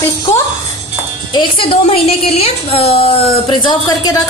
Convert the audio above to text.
इसको 1 से 2 महीने के लिए प्रिजर्व करके रख।